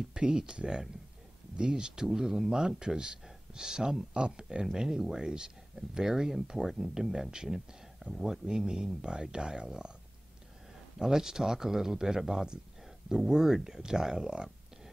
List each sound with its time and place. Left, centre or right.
0.1 s speech: centre
11.0 s speech: centre